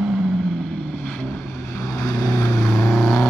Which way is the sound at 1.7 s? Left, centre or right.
Left.